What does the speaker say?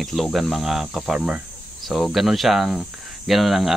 Itlogan mga ka-farmer. So ganun ang